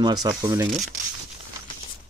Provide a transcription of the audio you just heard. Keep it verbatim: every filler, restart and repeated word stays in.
Marks आपको मिलेंगे।